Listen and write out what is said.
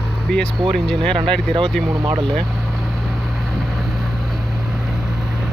BS4 engine, 2023 model.